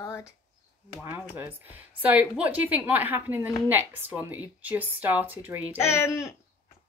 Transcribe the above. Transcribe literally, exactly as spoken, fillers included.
Wowzers. So what do you think might happen in the next one that you've just started reading? Um,